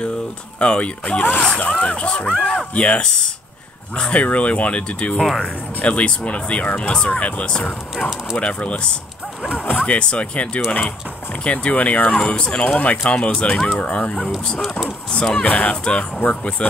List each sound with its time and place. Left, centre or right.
0.6 s speech: left
15.3 s speech: left